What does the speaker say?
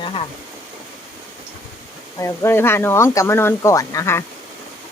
นะคะ เราก็เลยพาน้องกลับมานอนก่อนนะคะ